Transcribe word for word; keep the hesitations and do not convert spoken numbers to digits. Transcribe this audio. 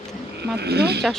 মাত্র চারশো।